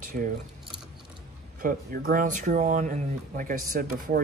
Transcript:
To put your ground screw on, and like I said before,